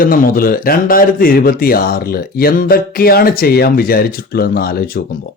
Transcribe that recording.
മുതൽ 2026 എന്തൊക്കെയാണ് ചെയ്യാൻ വിചാരിച്ചിട്ടുള്ളതെന്ന് ആലോചിച്ച് നോക്കുമ്പോൾ.